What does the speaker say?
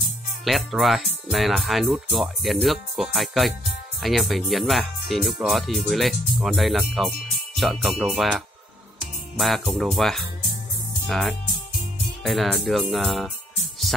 Left right, đây là hai nút gọi đèn nước của hai kênh, anh em phải nhấn vào thì lúc đó thì mới lên. Còn đây là cổng chọn cổng đầu vào, ba cổng đầu vào. Đấy. Đây là đường.